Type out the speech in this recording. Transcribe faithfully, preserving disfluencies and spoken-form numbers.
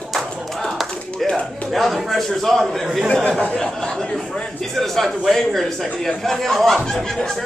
Oh, wow. Yeah, now the pressure's on there. Yeah. Your friends. He's gonna start to wave here in a second. Yeah, cut him off. Have you been